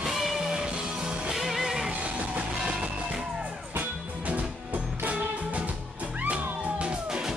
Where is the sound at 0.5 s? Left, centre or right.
Right.